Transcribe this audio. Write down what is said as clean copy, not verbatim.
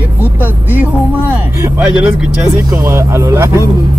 ¿Qué putas dijo, mae? Mae, yo lo escuché así como a lo largo.